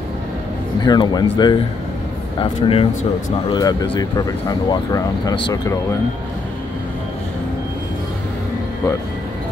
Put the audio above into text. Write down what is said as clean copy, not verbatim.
I'm here on a Wednesday afternoon, so it's not really that busy. Perfect time to walk around, kind of soak it all in. But